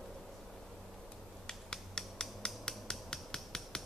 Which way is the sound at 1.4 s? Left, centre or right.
Centre.